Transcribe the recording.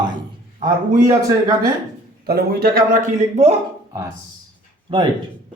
I. R V আছে এখানে, তাহলে উইটাকে আমরা কি লিখবো? আস। রাইট।